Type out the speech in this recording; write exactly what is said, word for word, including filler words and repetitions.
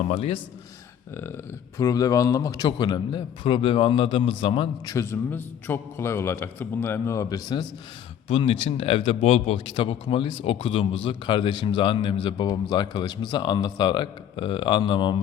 Anlamalıyız. Ee, Problemi anlamak çok önemli. Problemi anladığımız zaman çözümümüz çok kolay olacaktır. Bundan emin olabilirsiniz. Bunun için evde bol bol kitap okumalıyız. Okuduğumuzu kardeşimize, annemize, babamıza, arkadaşımıza anlatarak e, anlamamız.